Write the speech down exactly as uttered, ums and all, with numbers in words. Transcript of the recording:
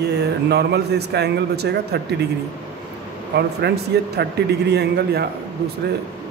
ये नॉर्मल से इसका एंगल बचेगा थर्टी डिग्री। और फ्रेंड्स ये thirty degree angle यहाँ दूसरे।